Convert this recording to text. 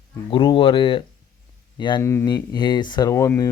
गुरुवर्य यांनी हे सर्व मिळून.